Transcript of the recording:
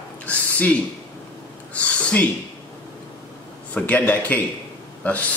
C. C. Forget that K. That's